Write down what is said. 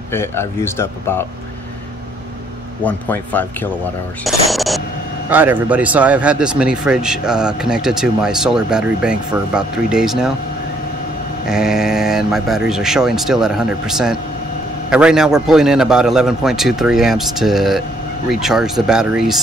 I've used up about 1.5 kilowatt hours. All right, everybody, so I've had this MiniFridge connected to my solar battery bank for about 3 days now, and my batteries are showing still at 100%. And right now we're pulling in about 11.23 amps to recharge the batteries.